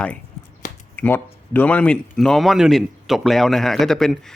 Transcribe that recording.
หมด normal unit จบแล้วนะฮะ ก็จะเป็น